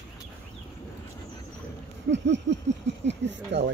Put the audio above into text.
Stella.